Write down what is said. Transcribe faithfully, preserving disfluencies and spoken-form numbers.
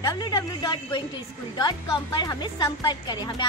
W W dot going to school dot com पर हमें संपर्क करें। हमें।